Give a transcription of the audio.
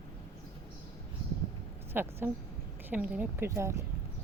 Saksım şimdilik güzel.